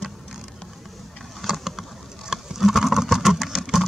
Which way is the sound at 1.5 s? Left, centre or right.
Centre.